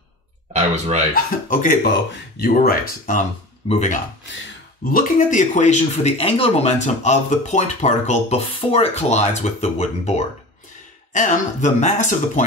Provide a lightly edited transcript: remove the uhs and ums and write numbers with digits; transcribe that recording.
I was right. Okay, Bo, you were right. Moving on. Looking at the equation for the angular momentum of the point particle before it collides with the wooden board. M, the mass of the point